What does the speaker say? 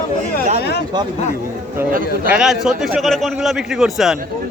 তো কাকা 3600 করে কোনগুলা বিক্রি করছেন?